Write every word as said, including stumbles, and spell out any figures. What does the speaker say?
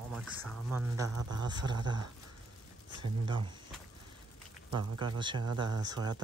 マクサマンダバーサラダセンダンマカロシャダソヤ。